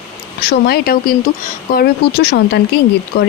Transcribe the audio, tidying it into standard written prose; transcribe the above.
সময়, এটাও কিন্তু গর্ভে পুত্র সন্তানকে ইঙ্গিত করে।